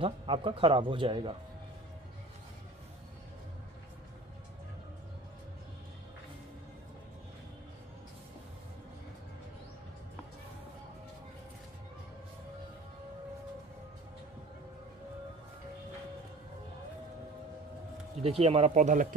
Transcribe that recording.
आपका ख़राब हो जाएगा। देखिए हमारा पौधा लग के।